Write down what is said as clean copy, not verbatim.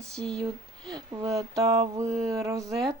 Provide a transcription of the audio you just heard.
Та в розетку.